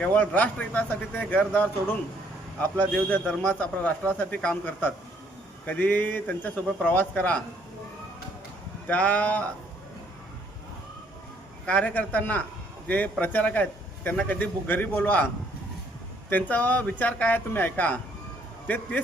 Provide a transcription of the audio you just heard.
केवळ राष्ट्रहितासाठी ते घरदार सोडून आपला देवदेव धर्माचा, आपल्या राष्ट्रासाठी काम करतात. कधी त्यांच्यासोबत प्रवास करा. त्या कार्यकर्त्यांना, जे प्रचारक आहेत, त्यांना कधी घरी बोलवा. त्यांचा विचार काय आहे तुम्ही ऐका. ते ते.